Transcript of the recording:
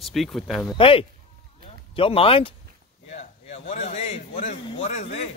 Speak with them. Hey, do you mind? Yeah. What is it? What is it?